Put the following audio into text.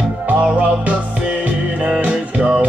All of the sinners go.